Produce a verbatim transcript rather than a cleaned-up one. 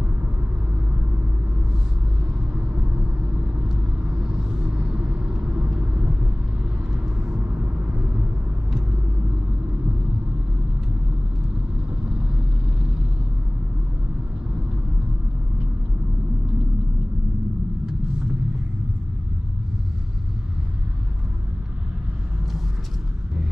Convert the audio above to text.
(no speech)